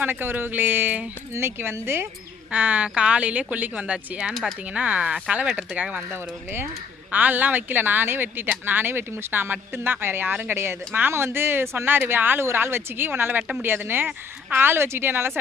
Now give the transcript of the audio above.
வணக்கம் உறவுகளே. இன்னைக்கு வந்து காலையிலே கொல்லிக்கு வந்தாச்சு. ஏன்னு பார்த்தீங்கன்னா களை வெட்டுறதுக்காக வந்தேன் உறவுகளே. ஆள்லாம் வைக்கல, நானே வெட்டிட்டேன். நானே வெட்டி முடிச்சிட்டேன். நான் மட்டும்தான், வேறு யாரும் கிடையாது. மாமா வந்து சொன்னார், ஆள் ஒரு ஆள் வச்சுக்கி உன்னால் வெட்ட முடியாதுன்னு. ஆள் வச்சுக்கிட்டு என்னால்.